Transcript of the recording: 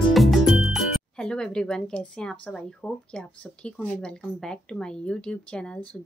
Hello everyone, कैसे हैं आप सब? I hope कि आप सब ठीक होंगे। Welcome back to my YouTube channel. So